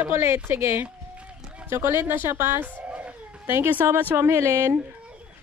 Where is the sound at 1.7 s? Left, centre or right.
Right.